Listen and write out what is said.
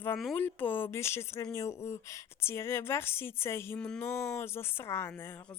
2.0, бо більшість рівнів в цій версії це гімно засране.